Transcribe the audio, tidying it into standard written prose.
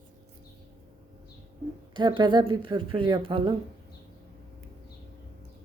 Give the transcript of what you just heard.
Tepede bir pırpır yapalım.